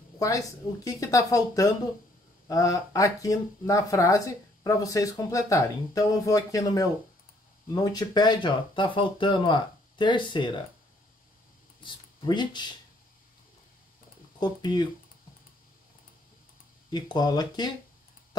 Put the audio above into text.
O que que tá faltando aqui na frase para vocês completarem. Então eu vou aqui no meu notepad, ó, tá faltando a terceira spread, copio e colo aqui.